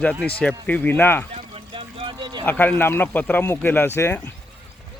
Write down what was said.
જાતની સેફટી વિના આ ખાલી નામના પતરા મૂકેલા છે.